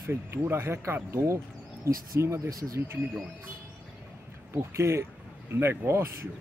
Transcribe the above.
Prefeitura arrecadou em cima desses 20 milhões. Porque negócio.